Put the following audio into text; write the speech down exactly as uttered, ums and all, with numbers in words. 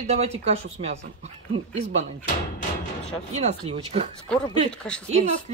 Давайте кашу с мясом и с бананчиком. Сейчас. И на сливочках. Скоро будет каша с И на мясом.